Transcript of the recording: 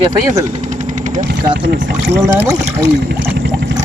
পেঁচাইয়ে ফেলবে। কাতলের এই।